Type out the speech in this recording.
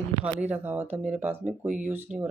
खाली रखा हुआ था मेरे पास में, कोई यूज़ नहीं हो।